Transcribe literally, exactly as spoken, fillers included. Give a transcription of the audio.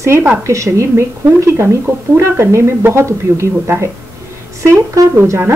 सेब आपके शरीर में खून की कमी को पूरा करने में बहुत उपयोगी होता है। सेब का रोजाना।